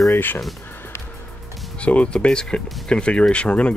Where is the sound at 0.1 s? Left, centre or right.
Left.